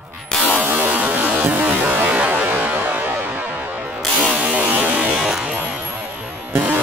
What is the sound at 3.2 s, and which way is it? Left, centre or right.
Music, right.